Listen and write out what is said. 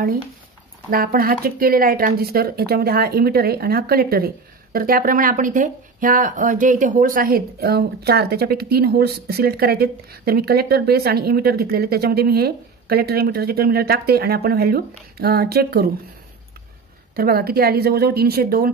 आणि आपण हा चेक केलेला आहे ट्रान्झिस्टर, ह्याच्यामध्ये हा एमिटर आहे आणि हा कलेक्टर आहे. तर त्याप्रमाणे आपण इथे ह्या जे इथे होल्स आहेत चार, त्याच्यापैकी तीन होल्स सिलेक्ट करायचे. तर मी कलेक्टर, बेस आणि एमिटर घेतलेले, त्याच्यामध्ये मी हे कलेक्टर एमिटरचे टर्मिनल टाकते आणि आपण व्हॅल्यू चेक करू. तर बघा किती आली, जवळजवळ 302.